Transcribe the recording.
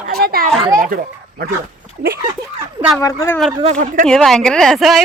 ഇത് ഭയങ്കര രസമായി.